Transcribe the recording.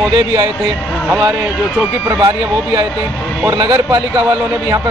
महोदय भी आए थे, हमारे जो चौकी प्रभारी हैं वो भी आए थे और नगर पालिका वालों ने भी यहाँ पे।